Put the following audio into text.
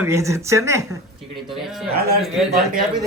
Veg જ છે ને. ખીચડી તો વેજ છે. હાલ, ice cream party આપી દે.